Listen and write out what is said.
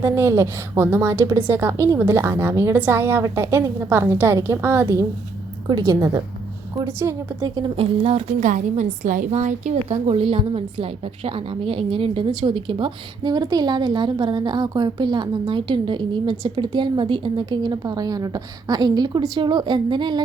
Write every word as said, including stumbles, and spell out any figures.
തന്നെയല്ലേ, ഒന്ന് മാറ്റി പിടിച്ചേക്കാം, ഇനി മുതൽ അനാമികയുടെ ചായ ആവട്ടെ എന്നിങ്ങനെ പറഞ്ഞിട്ടായിരിക്കും ആദ്യം കുടിക്കുന്നത്. കുടിച്ചു കഴിഞ്ഞപ്പോഴത്തേക്കിനും എല്ലാവർക്കും കാര്യം മനസ്സിലായി, വായിക്ക് വെക്കാൻ കൊള്ളില്ല എന്ന് മനസ്സിലായി. പക്ഷേ അനാമിക എങ്ങനെയുണ്ടെന്ന് ചോദിക്കുമ്പോൾ നിവൃത്തിയില്ലാതെ എല്ലാവരും പറയുന്നുണ്ട്, ആ കുഴപ്പമില്ല, നന്നായിട്ടുണ്ട്, ഇനിയും മെച്ചപ്പെടുത്തിയാൽ മതി എന്നൊക്കെ ഇങ്ങനെ പറയാൻ കേട്ടോ. ആ എങ്കിൽ കുടിച്ചോളൂ, എന്തിനാ.